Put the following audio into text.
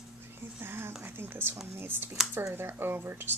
See that? I think this one needs to be further over just.